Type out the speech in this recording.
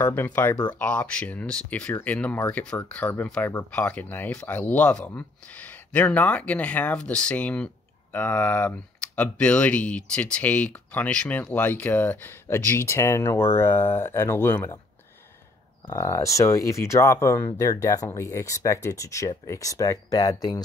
Carbon fiber options if you're in the market for a carbon fiber pocket knife. I love them. They're not going to have the same ability to take punishment like a G10 or an aluminum. So if you drop them, they're definitely expected to chip. Expect bad things.